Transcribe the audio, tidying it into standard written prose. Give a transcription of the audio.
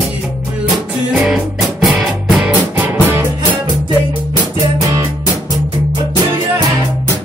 It will do. You have a date with death, or do you have